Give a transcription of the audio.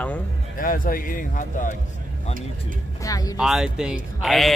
Yeah, it's like eating hot dogs on YouTube. Yeah, you just I think.